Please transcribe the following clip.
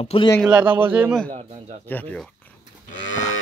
Pul yengillardan boshlaymi? Yengillardan, Jasurbek. Gap yo'q.